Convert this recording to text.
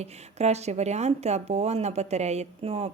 Кращий варіант або на батареї. Ну,